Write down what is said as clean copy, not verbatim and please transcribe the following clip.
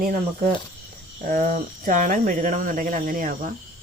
ഇനി നമുക്ക് ചാണകം മെഴുകണമെന്നുണ്ടെങ്കിൽ അങ്ങനെയാവാം.